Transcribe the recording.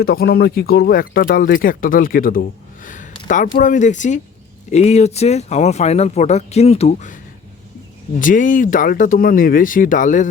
তখন আমরা কি করব, একটা ডাল রেখে একটা ডাল কেটে দেবো। তারপর আমি দেখছি এই হচ্ছে আমার ফাইনাল প্রোডাক্ট। কিন্তু যেই ডালটা তোমরা নেবে সেই ডালের